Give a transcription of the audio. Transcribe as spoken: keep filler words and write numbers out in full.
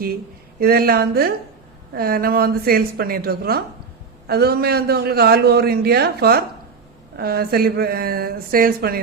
இதெல்லாம் வந்து அஹ், நம்ம வந்து சேல்ஸ் பண்ணிகிட்ருக்குறோம். அதுவுமே வந்து உங்களுக்கு all over India for celebra sales பண்ணி.